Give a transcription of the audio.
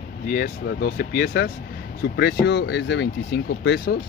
10 a 12 piezas. Su precio es de 25 pesos.